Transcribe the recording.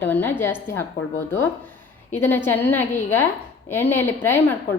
ಜಾಸ್ತಿ ಹಾಕ್ಕೊಳ್ಬೋದು. ಇದನ್ನು ಚೆನ್ನಾಗಿ ಈಗ ಎಣ್ಣೆಯಲ್ಲಿ ಫ್ರೈ ಮಾಡ್ಕೊಳ್ಬೇಕು.